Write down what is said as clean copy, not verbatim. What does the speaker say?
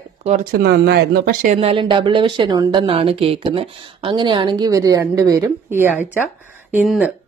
കുറച്ച് നന്നായിരുന്നു. പക്ഷെ എന്നാലും ഡബിൾ എവിഷൻ ഉണ്ടെന്നാണ് കേൾക്കുന്നത്. അങ്ങനെയാണെങ്കിൽ ഇവർ രണ്ടുപേരും ഈ ആഴ്ച ഇന്ന്